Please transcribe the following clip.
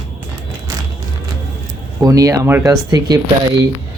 উনি আমার কাছ থেকে প্রায়